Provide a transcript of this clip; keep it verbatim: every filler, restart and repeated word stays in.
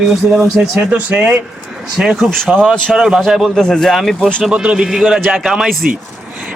করছিল এবং সে সে তো সে সে খুব সহজ সরল ভাষায় বলতেছে যে আমি প্রশ্নপত্র বিক্রি করে যা কামাইছি।